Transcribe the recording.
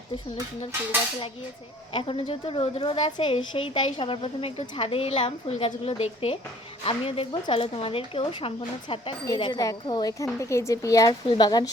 এত সুন্দর সুন্দর ফুল গাছ লাগিয়েছে। এখনো যেহেতু রোদ রোদ আছে, সেই তাই সবার প্রথমে একটু ছাদে এলাম ফুল গাছগুলো দেখতে। আমিও দেখবো, চলো তোমাদেরকেও সম্পূর্ণ ছাদটা ঘুরে দেখো। এখান থেকে এই যে পিয়ার ফুল বাগান।